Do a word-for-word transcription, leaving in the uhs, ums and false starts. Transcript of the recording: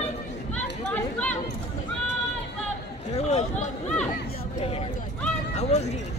There was I wasn't even.